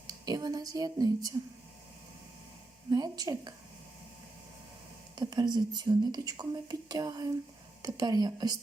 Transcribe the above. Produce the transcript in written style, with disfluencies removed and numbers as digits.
І вона з'єднується. Magic. Тепер за цю ниточку ми підтягуємо. Тепер я ось.